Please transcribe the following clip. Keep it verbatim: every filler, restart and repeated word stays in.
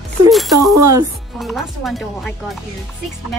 Three dollars. For the last one dollar, I got here six.